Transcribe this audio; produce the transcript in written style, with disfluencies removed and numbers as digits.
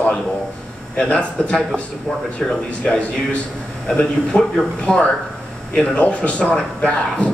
Soluble. And that's the type of support material these guys use. And then you put your part in an ultrasonic bath.